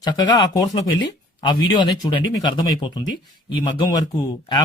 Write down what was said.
చక్కగా ఆ కోర్సులోకి వెళ్ళి ఆ వీడియో అనేది చూడండి, మీకు అర్థమైపోతుంది ఈ మగ్గం వర్క్ యాప్.